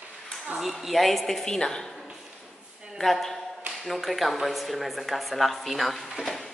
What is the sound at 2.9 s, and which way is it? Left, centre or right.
A woman's voice, centre.